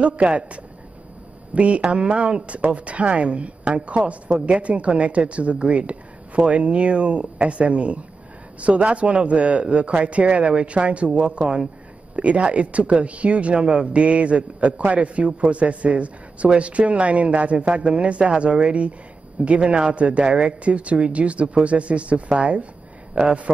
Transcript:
Look at the amount of time and cost for getting connected to the grid for a new SME. So that's one of the criteria that we're trying to work on. It took a huge number of days, quite a few processes. So we're streamlining that. In fact, the minister has already given out a directive to reduce the processes to 5.